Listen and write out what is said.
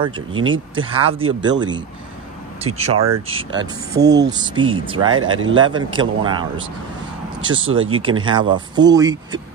You need to have the ability to charge at full speeds, right? At 11 kilowatt hours, just so that you can have a fully